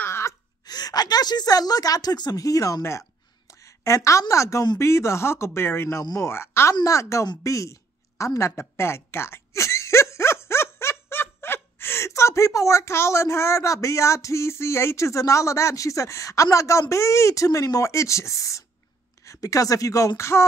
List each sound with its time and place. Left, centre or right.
0.0 s a sound: left
0.7 s speech: left
6.7 s a woman's voice: left